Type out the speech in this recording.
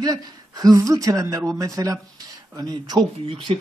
Hızlı trenler, o mesela hani çok yüksek.